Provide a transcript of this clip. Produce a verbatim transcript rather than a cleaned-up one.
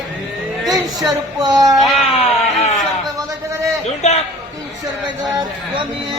तीनशे रुपये, तीनशे रुपये बोलायचं का रे? देऊन टाक. तीनशे रुपये जर स्वामी.